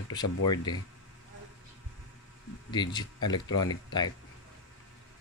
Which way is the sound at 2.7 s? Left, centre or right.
Centre.